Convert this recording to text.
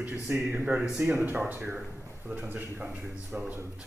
Which you can barely see on the chart here for the transition countries relative.